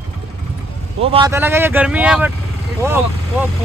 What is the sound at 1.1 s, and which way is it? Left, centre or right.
Speech, centre.